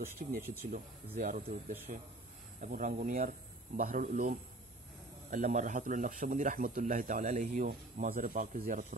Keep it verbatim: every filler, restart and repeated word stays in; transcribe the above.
তশরিফ নিয়ে এসেছিল জিয়ারতের উদ্দেশ্যে এবং রাঙ্গুনিয়ার বাহরুল উলুম আল্লামা রাহাতুল্লাহ নকশবন্দি রহমতুল্লাহ তাআলা আলাইহিও মাজারে পাককে জিয়ারত।